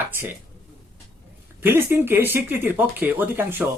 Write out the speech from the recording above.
রাখছে। ফিলিস্তিনকে স্বীকৃতির পক্ষে অধিকাংশ।